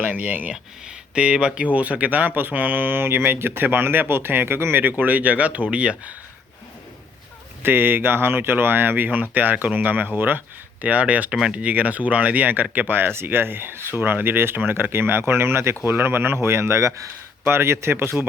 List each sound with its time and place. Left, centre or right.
0.0 s speech: right
7.6 s speech: right
10.2 s a sound: right
10.8 s speech: right
11.3 s speech: centre
11.5 s speech: right
17.5 s speech: right